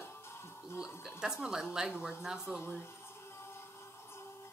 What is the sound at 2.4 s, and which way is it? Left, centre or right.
Speech, left.